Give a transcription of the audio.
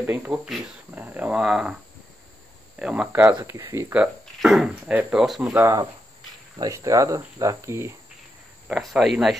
Bem propício, né? É uma casa que fica próximo da estrada, daqui para sair na